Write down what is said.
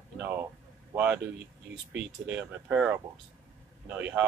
You know, why do you speak to them in parables? You know,